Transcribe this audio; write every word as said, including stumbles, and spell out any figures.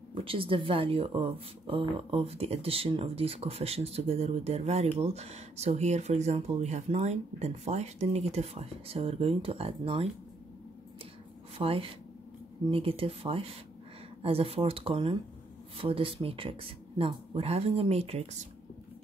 Which is the value of, uh, of the addition of these coefficients together with their variable. So here, for example, we have nine, then five, then negative five. So we're going to add nine, five, negative five as a fourth column for this matrix. Now we're having a matrix.